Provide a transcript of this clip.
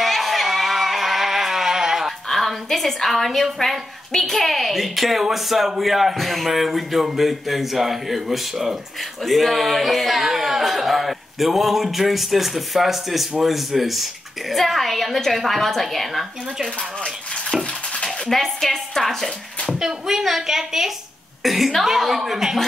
This is our new friend BK. BK, what's up? We out here, man. We doing big things out here. What's up? What's up? Yeah. All right. The one who drinks this the fastest wins this. 即係飲得最快嗰個就贏啦。飲得最快嗰個贏。 Let's get started. The winner get this. No. Okay.